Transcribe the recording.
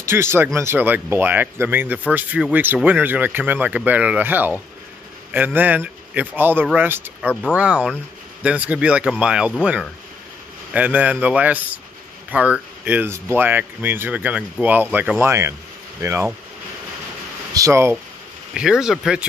Two segments are like black. I mean, the first few weeks of winter is going to come in like a bat out of hell. And then if all the rest are brown, then it's going to be like a mild winter. And then the last part is black. It means you're going to go out like a lion, you know? So here's a picture.